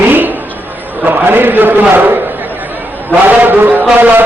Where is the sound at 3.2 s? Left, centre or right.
Right.